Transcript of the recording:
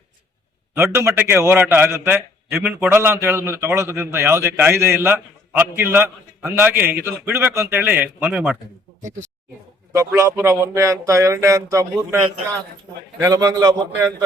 ದೊಡ್ಡ ಮಟ್ಟಕ್ಕೆ ಹೋರಾಟ ಆಗುತ್ತೆ. ಜಮೀನು ಕೊಡಲ್ಲ ಅಂತ ಹೇಳಿದ್ಮೇಲೆ ತಗೊಳ್ಳೋದ್ರಿಂದ ಯಾವುದೇ ಕಾಯ್ದೆ ಇಲ್ಲ, ಹಕ್ಕಿಲ್ಲ. ಹಂಗಾಗಿ ಇದನ್ನ ಬಿಡ್ಬೇಕು ಅಂತ ಹೇಳಿ ಮನವಿ ಮಾಡ್ತೀನಿ. ದೊಡ್ಡಬಳ್ಳಾಪುರ ಒಂದನೇ ಹಂತ, ಎರಡನೇ ಹಂತ, ಮೂರನೇ ಹಂತ, ನೆಲಮಂಗಲ ಒಂದನೇ ಹಂತ.